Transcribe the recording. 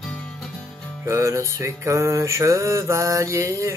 Je ne suis qu'un chevalier.